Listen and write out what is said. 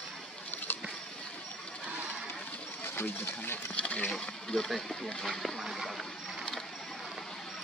វិញទៅខាងនេះយកទៅយ៉ាងខ្លាំងទៅ។